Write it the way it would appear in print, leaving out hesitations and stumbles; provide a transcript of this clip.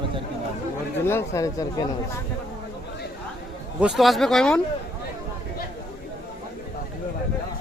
Original 4.5 কেনা আছে। গোস্ত আসবে কয় মন?